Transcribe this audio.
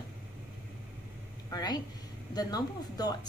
Alright, the number of dots